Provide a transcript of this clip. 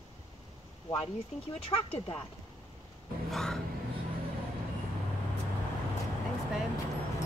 Why do you think you attracted that? Thanks, babe.